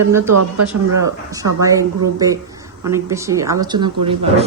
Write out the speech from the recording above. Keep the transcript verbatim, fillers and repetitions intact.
আমরা তো অভ্যাস, আমরা সবাই গ্রুপে অনেক বেশি আলোচনা করি বা।